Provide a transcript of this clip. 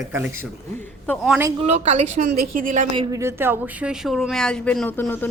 Collection. তো অনেকগুলো collection দেখিয়ে দিলাম এই ভিডিওতে। অবশ্যই শোরুমে আসবেন, নতুন নতুন।